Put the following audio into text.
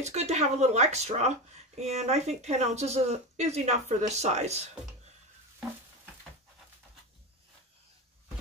It's good to have a little extra, and I think 10 ounces is enough for this size.